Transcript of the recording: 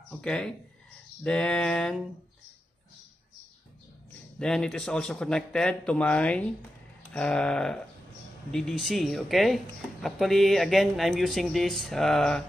Okay, then it is also connected to my DDC. Okay, actually, again, I'm using this.